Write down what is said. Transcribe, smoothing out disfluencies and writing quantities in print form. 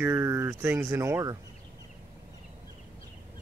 Your things in order.